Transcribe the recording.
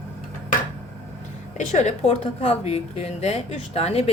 Ve şöyle portakal büyüklüğünde 3 tane.